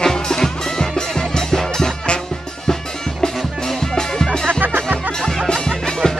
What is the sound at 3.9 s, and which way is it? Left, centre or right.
Music, centre.